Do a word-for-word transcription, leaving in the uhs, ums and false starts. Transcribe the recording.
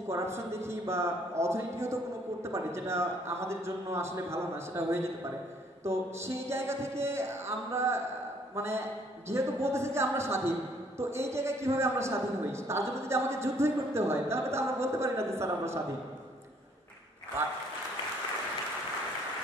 Corruption দেখি বা অথরিটিও তো কোনো করতে পারে যেটা আমাদের জন্য আসলে ভালো না, সেটা হয়ে যেতে পারে। তো সেই জায়গা থেকে আমরা মানে যেহেতু বলতেছি যে আমরা স্বাধীন, তো এই জায়গায় কিভাবে আমরা স্বাধীন হই? তার জন্য যদি আমাকে যুদ্ধই করতে হয় তাহলে তো আমরা বলতে পারি না যে স্যার আমরা স্বাধীন। বাট।